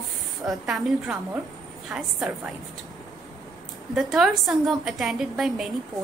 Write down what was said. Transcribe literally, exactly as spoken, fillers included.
uh, Tamil grammar has survived. The third Sangam, attended by many poets.